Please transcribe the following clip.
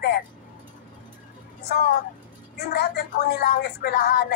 So, tinreten po nila ang eskwelahan na